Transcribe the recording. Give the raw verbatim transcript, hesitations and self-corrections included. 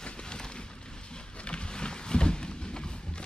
(no speech)